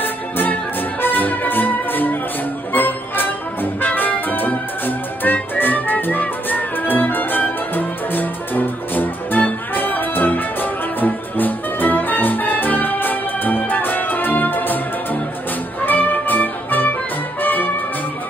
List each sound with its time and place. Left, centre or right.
0.0 s music: left
15.8 s music: left